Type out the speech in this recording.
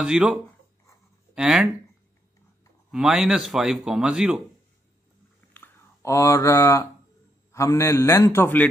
0 and -5, 0। और हमने length of.